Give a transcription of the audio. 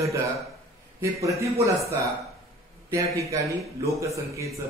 घटक हे प्रतिकूल असतात त्या ठिकाणी लोकसंख्येचं.